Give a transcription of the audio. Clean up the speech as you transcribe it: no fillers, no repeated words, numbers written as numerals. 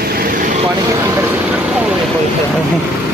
पानी की।